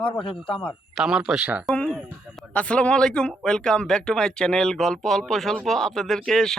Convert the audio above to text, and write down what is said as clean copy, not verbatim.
তামার পয়সা। আসসালামু আলাইকুম, welcome back to my channel গল্প অল্প স্বল্প। আপনাদেরকে।